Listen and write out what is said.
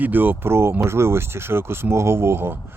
Відео про можливості широкосмугового.